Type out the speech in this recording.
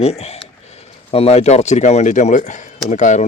ഇനി നന്നായിട്ട് ഉറച്ചിരിക്കാൻ വേണ്ടിയിട്ട് നമ്മൾ ഒന്ന് കയറുകൊണ്ട്.